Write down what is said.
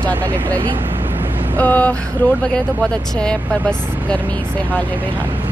जाता literally. Road वगैरह तो बहुत अच्छे है, पर बस गर्मी से हाल है बेहाल।